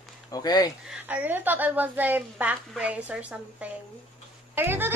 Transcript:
Okay. I really thought it was a back brace or something. I really thought